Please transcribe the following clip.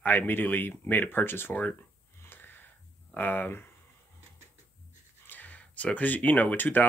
I immediately made a purchase for it. So, because, you know, with 2,000